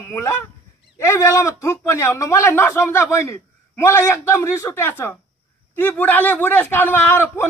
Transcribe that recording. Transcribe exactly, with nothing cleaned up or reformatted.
मुला यही बेलामा थुक पनि आउनु। मलाई नसम्झा बहिनी, मलाई एकदम रिस उठ्या छ। ती बुढाले बुढेस कालमा आएर फोन।